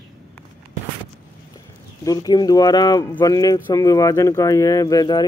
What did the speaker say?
Durkheim द्वारा वर्णित समविभाजन का यह वैधानिक।